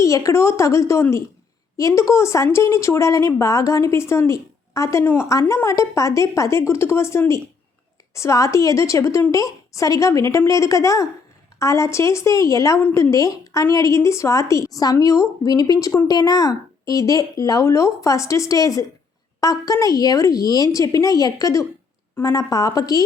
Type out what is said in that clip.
ఎక్కడో తగులుతోంది. ఎందుకో సంజయ్ని చూడాలని బాగా అనిపిస్తోంది. అతను అన్నమాట పదే పదే గుర్తుకు వస్తుంది. స్వాతి ఏదో చెబుతుంటే సరిగా వినటం లేదు కదా, అలా చేస్తే ఎలా ఉంటుందే అని అడిగింది స్వాతి. సంయు వినిపించుకుంటేనా? ఇదే లవ్లో ఫస్ట్ స్టేజ్. పక్కన ఎవరు ఏం చెప్పినా ఎక్కదు. మన పాపకి.